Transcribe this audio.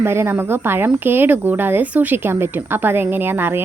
വരെ നമുക്ക് പഴം കേടുകൂടാതെ സൂക്ഷിക്കാൻ പറ്റും. അപ്പോൾ അതെങ്ങനെയാണെന്ന് അറിയാം.